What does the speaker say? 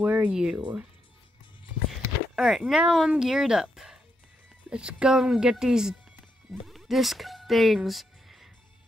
Where are you? Alright, now I'm geared up. Let's go and get these disc things.